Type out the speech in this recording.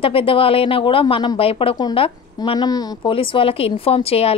ఎంత పెద్దవాళ్ళైనా కూడా మనం భయపడకుండా మనం పోలీస్ వాళ్ళకి ఇన్ఫార్మ్ చేయాలి.